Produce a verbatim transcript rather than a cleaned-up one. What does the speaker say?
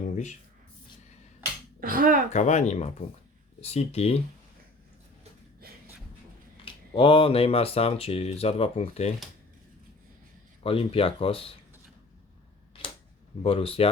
Mówisz? Aha. Cavani ma punkt. City. O, Neymar sam, czyli za dwa punkty. Olympiakos. Borussia.